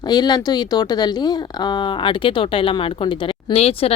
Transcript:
ಇಲ್ಲಂತೂ ಈ ತೋಟದಲ್ಲಿ ಅಡಿಕೆ ತೋಟ ಎಲ್ಲ ಮಾಡ್ಕೊಂಡಿದ್ದಾರೆ. ನೇಚರ್.